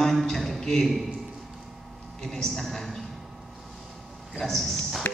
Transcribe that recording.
Mancha que quede en esta calle. Gracias.